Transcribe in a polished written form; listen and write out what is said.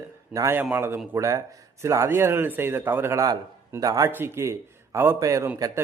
நியாயமானதும் கூட. சில அதிகாரிகள் செய்த தவறுகளால் இந்த ஆட்சிக்கு அவப்பெயரும் கெட்ட.